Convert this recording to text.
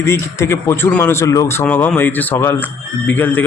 দিক থেকে প্রচুর মানুষের লোক সমাগম। এই যে সকাল বিকেল থেকে।